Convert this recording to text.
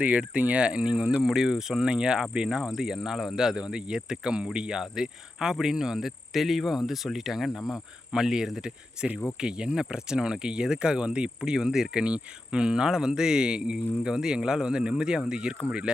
எடுத்தீங்க, நீங்கள் வந்து முடிவு சொன்னீங்க அப்படின்னா வந்து என்னால் வந்து அதை வந்து ஏற்றுக்க முடியாது அப்படின்னு வந்து தெளிவாக வந்து சொல்லிட்டாங்க. நம்ம மல்லி இருந்துட்டு, சரி ஓகே, என்ன பிரச்சனை உனக்கு, எதுக்காக வந்து இப்படி வந்து இருக்க நீ, உன்னால் வந்து இங்கே வந்து எங்களால் வந்து நிம்மதியாக வந்து இருக்க முடியல.